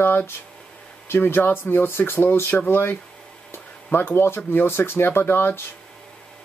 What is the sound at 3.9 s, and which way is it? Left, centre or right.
Speech, left.